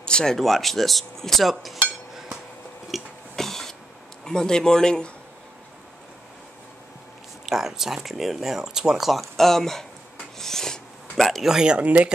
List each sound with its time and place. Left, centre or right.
0.0 s speech: centre
2.9 s a sound: centre
4.2 s speech: centre
7.4 s speech: centre
10.3 s a sound: centre
11.4 s speech: centre